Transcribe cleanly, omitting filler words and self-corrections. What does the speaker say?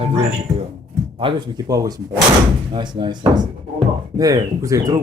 잘 들어오시고요. 아주 지금 기뻐하고 있습니다. Nice, nice, nice. 네, 보세요. 들어.